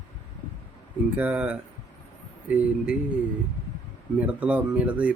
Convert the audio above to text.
ఇంకా ఏంటి మిడత.